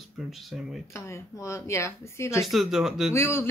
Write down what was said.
Pretty much the same weight. Oh yeah. Well, yeah. See, like just the we will.